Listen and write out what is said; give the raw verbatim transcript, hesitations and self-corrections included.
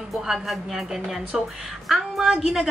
Buhaghag niya, ganyan. So, ang mga ginagamit